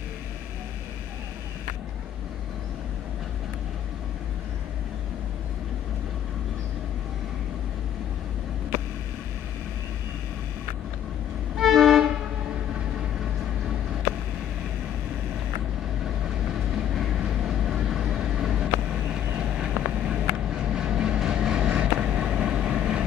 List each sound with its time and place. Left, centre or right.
11.5 s train: centre
16.7 s vehicle: centre